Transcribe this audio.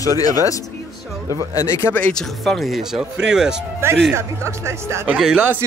Sorry, een wesp? En ik heb er eentje gevangen hier zo. Free wesp. 3. Blijf staan, wie langs blijft staan. Oké, laatst.